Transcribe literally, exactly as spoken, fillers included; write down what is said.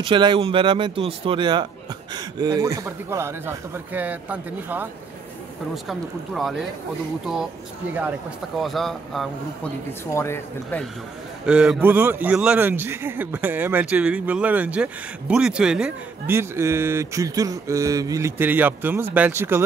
Ce l'hai un veramente una storia. È molto particolare, esatto, perché tanti anni fa, per uno scambio culturale, ho dovuto spiegare questa cosa a un gruppo di, di suore del Belgio. Ee, bunu yıllar önce, hemen çevireyim, yıllar önce bu ritüeli bir e, kültür e, birlikteliği yaptığımız Belçikalı.